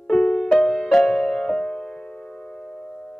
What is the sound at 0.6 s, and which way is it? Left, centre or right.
Music, centre.